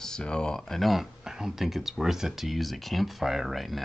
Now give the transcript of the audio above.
So I don't think it's worth it to use a campfire right now.